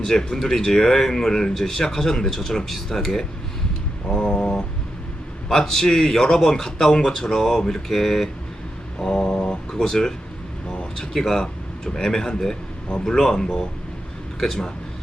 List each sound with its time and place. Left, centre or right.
0.0 s speech: centre
4.1 s mantra: left
5.5 s speech: centre
9.4 s speech: left
10.7 s a sound: left
11.1 s speech: centre